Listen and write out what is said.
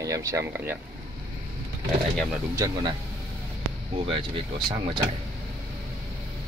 Anh em xem cảm nhận. Đấy, anh em là đúng chân con này. Mua về chỉ việc đổ xăng và chạy.